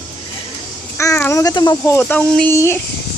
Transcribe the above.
แล้วมันก็จะมาโผล่ตรงนี้